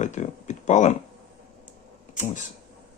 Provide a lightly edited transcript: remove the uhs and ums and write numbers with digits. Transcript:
Давайте підпалимо. Ось.